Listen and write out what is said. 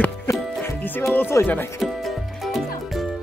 一番遅いじゃないか。